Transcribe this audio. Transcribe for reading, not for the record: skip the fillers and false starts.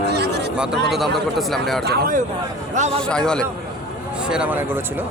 72 পর্যন্ত দাম দর করতেছিলাম নেওয়ার জন্য। শাহিওয়ালে সেরা মানের গরু ছিল।